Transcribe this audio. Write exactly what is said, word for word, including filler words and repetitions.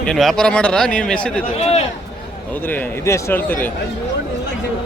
ಏನು ವ್ಯಾಪಾರ ಮಾಡಾರ ನೀವು ಮೆಸಿದ್ದು? ಹೌದ್ರಿ. ಇದು ಎಷ್ಟು ಹೇಳ್ತೀರಿ?